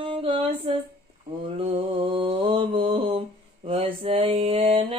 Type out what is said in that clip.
قست قلوبهم وزين.